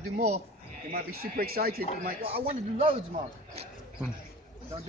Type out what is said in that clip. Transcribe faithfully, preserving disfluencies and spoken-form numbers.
Do more. You might be super excited. You might go, "I want to do loads, Mark." Don't.